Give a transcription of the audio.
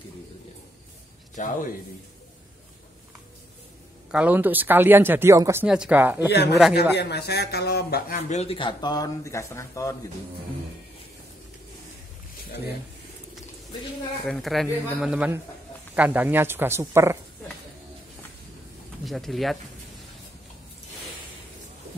Jauh ini. Kalau untuk sekalian jadi ongkosnya juga lebih murah nih, Pak. Mas, saya kalau Mbak ngambil 3 ton, 3,5 ton gitu. Keren-keren teman-teman. Kandangnya juga super. Bisa dilihat.